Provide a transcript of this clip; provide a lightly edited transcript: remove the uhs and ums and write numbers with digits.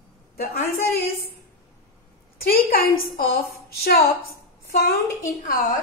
The answer is three kinds of shops found in our